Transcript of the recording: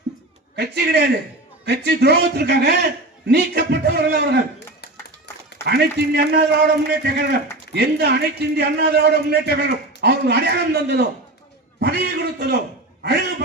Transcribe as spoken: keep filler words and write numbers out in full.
கட்சி கிடையாது. கட்சி துரோகத்திற்காக நீக்கப்பட்டவர்கள் அவர்கள். அனைத்து இந்திய அண்ணா திராவிட முன்னேற்ற கழகம், எந்த அனைத்து இந்திய அண்ணா திராவிட முன்னேற்ற கழகம் அவர்கள் அடையாளம் தந்ததோ, பதவி கொடுத்ததோ, அழகு.